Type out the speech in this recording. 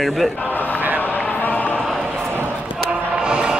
In a bit.